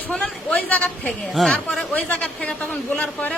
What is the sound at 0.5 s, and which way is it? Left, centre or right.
Speech, left.